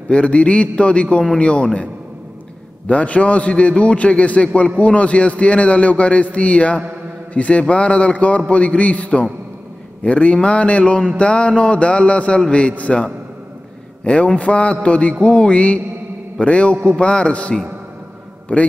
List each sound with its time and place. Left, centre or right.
0.1 s a man's voice: left
1.1 s a man's voice: centre
2.9 s a man's voice: left
14.0 s a man's voice: left